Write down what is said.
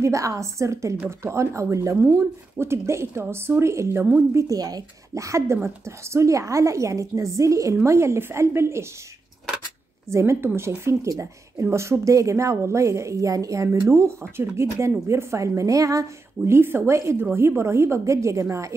بقى عصيرة البرتقال أو الليمون، وتبدأي تعصري الليمون بتاعك لحد ما تحصلي على يعني تنزلي المية اللي في قلب القشر زي ما أنتم شايفين كده. المشروب ده يا جماعة والله يعني اعملوه، خطير جدا وبيرفع المناعة وليه فوائد رهيبة رهيبة بجد يا جماعة.